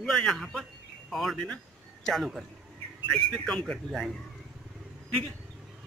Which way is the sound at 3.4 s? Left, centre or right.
Centre.